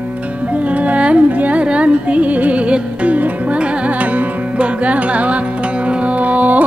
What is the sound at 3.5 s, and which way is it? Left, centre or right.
Music, right.